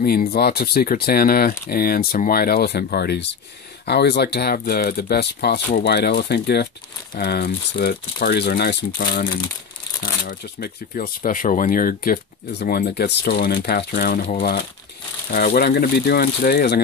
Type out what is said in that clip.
Means lots of Secret Santa and some white elephant parties. I always like to have the best possible white elephant gift so that the parties are nice and fun, and I don't know, it just makes you feel special when your gift is the one that gets stolen and passed around a whole lot. What I'm going to be doing today is I'm